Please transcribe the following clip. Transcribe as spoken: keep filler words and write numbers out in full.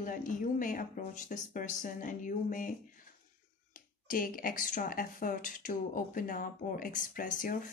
That you may approach this person and you may take extra effort to open up or express your